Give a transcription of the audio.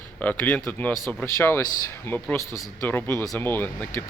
Клієнти до нас обращались, ми просто доробили замовлення на Китай.